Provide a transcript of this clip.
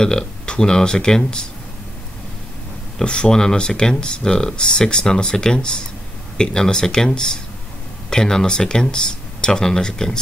The 2 nanoseconds, the 4 nanoseconds, the 6 nanoseconds, 8 nanoseconds, 10 nanoseconds, 12 nanoseconds.